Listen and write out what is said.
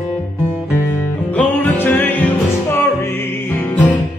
I'm gonna tell you a story.